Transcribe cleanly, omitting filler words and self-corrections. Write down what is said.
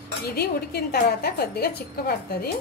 ఇది ఉడికిన తర్వాత కొద్దిగా చిక్కబడుతుంది.